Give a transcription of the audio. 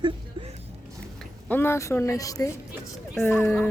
Ondan sonra işte.